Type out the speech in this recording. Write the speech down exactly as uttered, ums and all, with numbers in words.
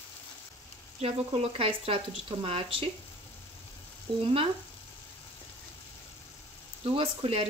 Já vou colocar extrato de tomate, uma, duas colheres.